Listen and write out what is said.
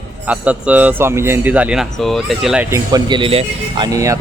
आत्ताच स्वामी जयंती झाली ना, सो त्याची लायटिंग पण केलेली आहे आणि.